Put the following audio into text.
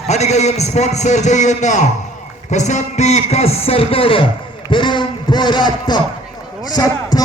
അനികയും sponsor ചെയ്യുന്ന പ്രശാന്തി കാസർഗോഡ് പെരും പോരാട്ടം.